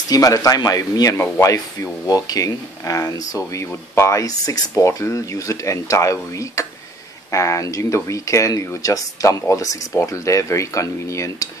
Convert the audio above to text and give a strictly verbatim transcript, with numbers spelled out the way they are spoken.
Steam at a time, my me and my wife, we were working, and so we would buy six bottle, use it entire week, and during the weekend we would just dump all the six bottle there. Very convenient.